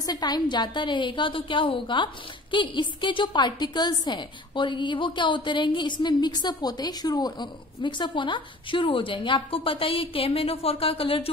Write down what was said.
जैसे टाइम जाता रहेगा तो क्या होगा कि इसके जो पार्टिकल्स हैं और ये वो क्या होते रहेंगे, इसमें मिक्सअप होना शुरू हो जाएंगे। आपको पता ही है KMnO4 का कलर जो